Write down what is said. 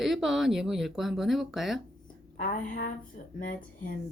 1번 예문 읽고 한번 해볼까요? I have met him.